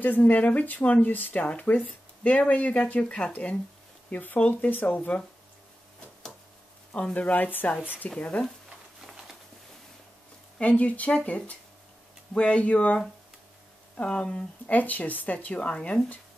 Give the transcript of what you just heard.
It doesn't matter which one you start with. There where you got your cut in, you fold this over on the right sides together, and you check it where your edges that you ironed.